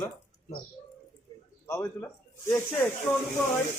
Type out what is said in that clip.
बाबा तुला 151 रुपये.